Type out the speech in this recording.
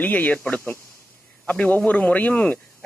ஏற்படுத்தும். அப்படி ஒவ்வொரு முறையும்.